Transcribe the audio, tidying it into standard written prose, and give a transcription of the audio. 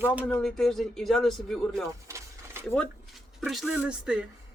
Минулий тиждень і взяли собі Urlaub. І от прийшли листи.